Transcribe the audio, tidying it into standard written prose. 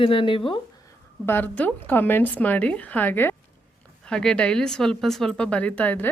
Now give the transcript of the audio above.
ಇದನ್ನು ನೀವು ಬರೆದು ಕಮೆಂಟ್ಸ್ ಮಾಡಿ. ಹಾಗೆ ಹಾಗೆ ಡೈಲಿ ಸ್ವಲ್ಪ ಸ್ವಲ್ಪ ಬರಿತಾ ಇದ್ದರೆ.